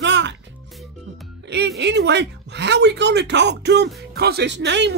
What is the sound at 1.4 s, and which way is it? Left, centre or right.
Speech, right.